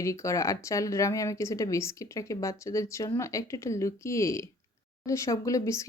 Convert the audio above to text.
করা। আর চাল ড্রামে আমি কিছুটা বিস্কিট রাখি বাচ্চাদের জন্য, একটু লুকিয়ে। সবগুলো বিস্কিট।